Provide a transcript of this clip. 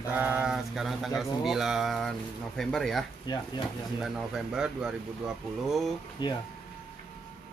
Kita sekarang tanggal 9 November ya. Ya. 9 November 2020. Iya.